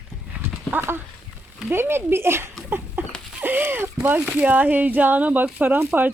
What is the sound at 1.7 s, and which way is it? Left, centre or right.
Speech, right.